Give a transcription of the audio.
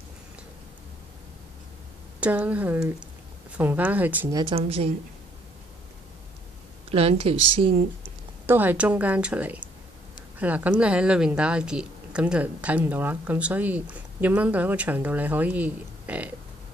將佢縫返去前一針先，兩條線都喺中間出嚟，係啦。咁你喺裏面打個結，咁就睇唔到啦。咁所以要掹到一個長度，你可以。